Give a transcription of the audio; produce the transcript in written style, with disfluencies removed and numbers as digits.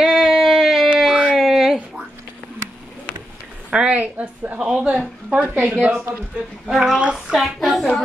Yay! All right, all the birthday gifts are all stacked up over.